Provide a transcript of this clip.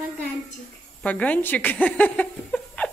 Поганчик. Поганчик?